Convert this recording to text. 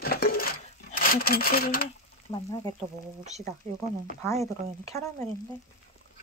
간식이니 맛나게 또 먹어봅시다. 이거는 바에 들어있는 캐러멜인데.